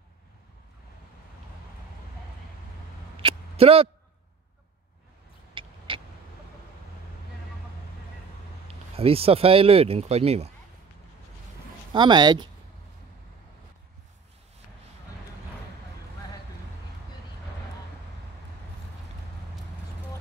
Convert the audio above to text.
Trott! Ha visszafejlődünk, vagy mi van? Na, megy!